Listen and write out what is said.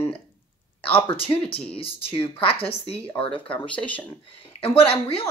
Opportunities to practice the art of conversation. And what I'm realizing